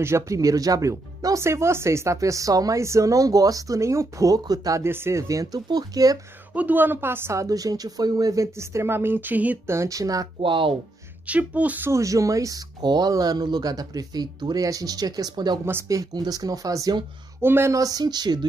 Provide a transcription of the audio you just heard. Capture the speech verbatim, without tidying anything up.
No dia primeiro de abril. Não sei vocês, tá, pessoal, mas eu não gosto nem um pouco, tá, desse evento, porque o do ano passado, gente, foi um evento extremamente irritante, na qual, tipo, surgiu uma escola no lugar da prefeitura e a gente tinha que responder algumas perguntas que não faziam o menor sentido.